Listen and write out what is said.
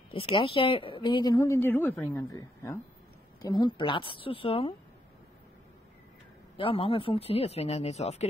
Das Gleiche, wenn ich den Hund in die Ruhe bringen will. Ja? Dem Hund Platz zu sagen, ja, manchmal funktioniert es, wenn er nicht so aufgeregt